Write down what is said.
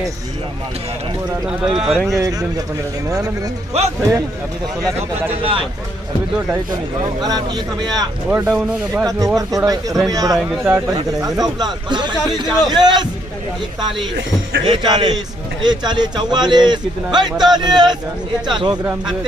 हम और आनंद भाई भरेंगे एक दिन का 15 टन है आनंद भाई, सही है? अभी तो 16 टन का गाड़ी लोड है। अभी 2-2.5 टन ही भरेंगे। और डाउन होगा बाद में और थोड़ा रेंज बढ़ाएंगे, 4 टन करेंगे ना। 41, 42, 43, 44, 45, 100 ग्राम से।